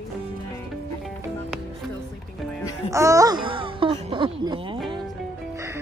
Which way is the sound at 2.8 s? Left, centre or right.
Centre.